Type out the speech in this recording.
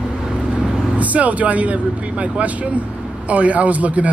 So, do I need to repeat my question? Oh, yeah, I was looking at